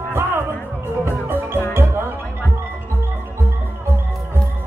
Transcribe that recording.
ฆ่ามัน